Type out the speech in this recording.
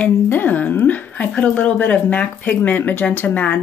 And then I put a little bit of MAC Pigment Magenta